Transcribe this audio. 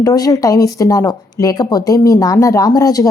రోజులు టైం ఇస్తున్నాను, లేకపోతే మీ నాన్న రామరాజు.